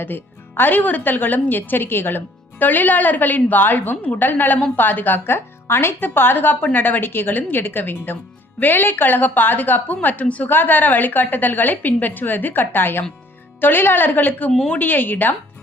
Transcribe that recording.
அறிவுறுத்தல்களும் எச்சரிக்கைகளும். தொழிலாளர்களின் வாழ்வும் உடல் நலமும் பாதுகாக்க அனைத்து பாதுகாப்பு நடவடிக்கைகளும் எடுக்க வேண்டும். வேலைக்கழக பாதுகாப்பு மற்றும் சுகாதார வழிகாட்டுதல்களை பின்பற்றுவது கட்டாயம். தொழிலாளர்களுக்கு மூடிய இடம்.